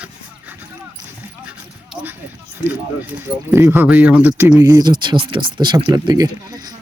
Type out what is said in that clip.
এইভাবেই আমাদের টিম এগিয়ে যাচ্ছে আস্তে আস্তে সামনের দিকে।